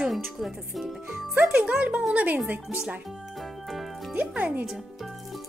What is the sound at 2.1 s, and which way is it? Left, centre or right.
Speech, right.